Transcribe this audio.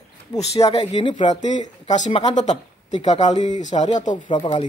Usia kayak gini berarti kasih makan tetap 3 kali sehari atau berapa kali?